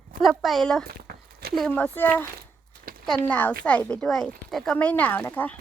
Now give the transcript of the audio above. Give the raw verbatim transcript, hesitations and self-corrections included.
เราไปแล้วลืมเอาเสื้อกันหนาวใส่ไปด้วย แต่ก็ไม่หนาวนะคะ